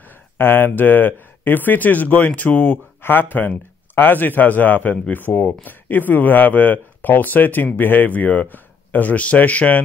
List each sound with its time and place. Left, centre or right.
0.4 s speech: left